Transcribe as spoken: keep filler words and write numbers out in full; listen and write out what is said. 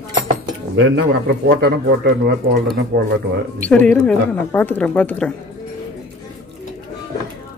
வேணா அப்புறம் போட்டானா போட்டான்னு, போடலன்னா போடலன்னு. சரி இருங்க இருங்க, நான் பார்த்துக்கிறேன் பார்த்துக்கிறேன்.